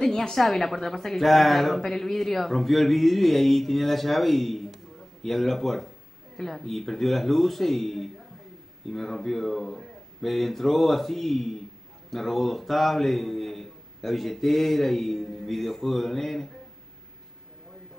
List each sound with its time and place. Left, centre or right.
0.0 s a woman's voice: left
0.3 s a woman's voice: centre